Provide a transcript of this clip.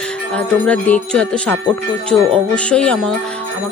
তোমরা দেখছো, এত সাপোর্ট করছো, অবশ্যই আমাকে।